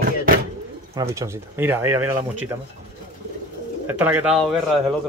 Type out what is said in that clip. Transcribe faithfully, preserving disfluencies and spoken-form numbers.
Una pichoncita. Mira, mira, mira la mochita, man. Esta es la que te ha dado guerra desde el otro.